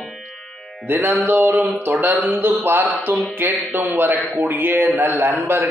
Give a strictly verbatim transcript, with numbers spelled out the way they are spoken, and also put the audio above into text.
தினந்தோறும் தொடர்ந்து பார்த்தும் கேட்டும் வரக்கூடிய நல் அன்பர்கள்.